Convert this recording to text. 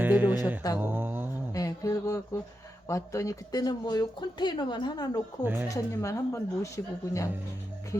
내려오셨다고. 예, 그래갖고 왔더니 그때는 뭐 요 컨테이너만 하나 놓고 부처님만 한번 모시고 그냥.